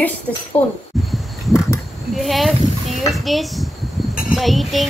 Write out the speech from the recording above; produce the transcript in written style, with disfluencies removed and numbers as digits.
Here's the spoon. You have to use this the eating.